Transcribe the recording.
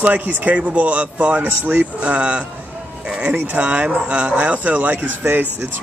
Like he's capable of falling asleep anytime. I also like his face. It's